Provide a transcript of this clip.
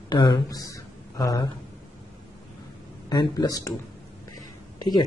Terms are n plus 2, ठीक है।